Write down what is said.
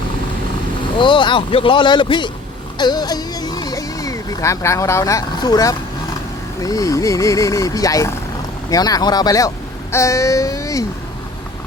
โอ้เอายกล้อเลยลูกพี่ เออไอ้ พี่ทหารพรานของเรานะสู้นะครับ นี่นี่นี่นี่นี่พี่ใหญ่ แนวหน้าของเราไปแล้ว เอ้ย